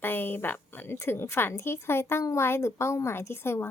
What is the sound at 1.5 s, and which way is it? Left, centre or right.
A woman's voice, left.